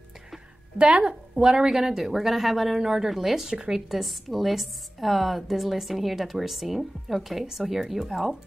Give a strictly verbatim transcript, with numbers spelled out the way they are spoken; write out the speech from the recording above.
Then what are we gonna do? We're gonna have an unordered list to create this list, uh, this list in here that we're seeing. Okay, so here U L.